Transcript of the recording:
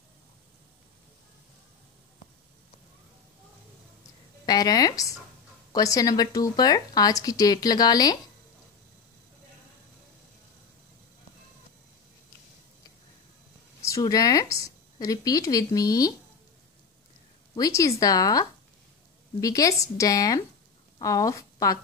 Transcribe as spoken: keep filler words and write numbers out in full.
Parents, question number two पर आज की date लगा लें। Students, repeat with me. Which is the biggest dam of Pakistan?